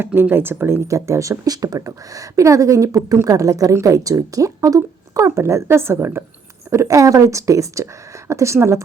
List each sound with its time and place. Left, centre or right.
0.0 s speech: right
0.9 s a woman's voice: right
6.7 s a woman's voice: right